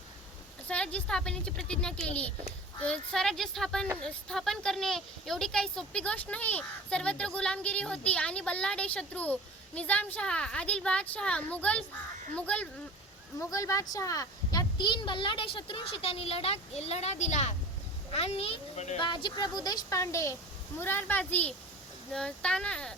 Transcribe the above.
स्वराज्य स्थापनेची प्रतिज्ञा केली. स्वराज्य स्थापन करणे एवढी काही सोपी गोष्ट नाही. सर्वत्र गुलामगिरी होती आणि बल्लाढ्य शत्रू निजामशहा, आदिल बादशहा, मुघल बादशहा या तीन बल्लाढ्य शत्रूंशी त्यांनी लढा लढा दिला आणि बाजीप्रभू देशपांडे, मुरारबाजी, ताना.